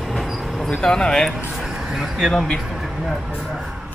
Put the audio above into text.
Pues ahorita van a ver. Si no es que ya lo han visto, que es una.